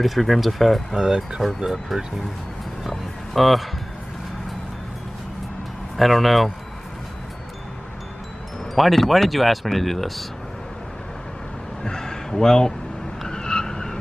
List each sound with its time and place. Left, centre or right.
0.0 s speech: centre
0.9 s speech: centre
2.9 s music: centre
5.9 s speech: centre
8.7 s speech: centre
11.8 s speech: centre
13.3 s vehicle: centre